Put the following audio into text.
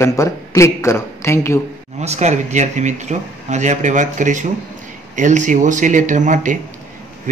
પર ક્લિક કરો. Thank you. નમસ્કાર વિદ્યાર્થી મિત્રો, આજે આપણે વાત કરીશું એલસી ઓસિલેટર માટે.